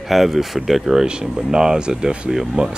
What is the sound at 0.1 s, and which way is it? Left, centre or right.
Speech, centre.